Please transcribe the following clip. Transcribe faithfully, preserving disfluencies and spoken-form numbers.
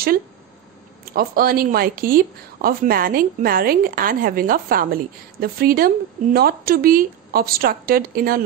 Of earning my keep, of manning, marrying and having a family. The freedom not to be obstructed in a.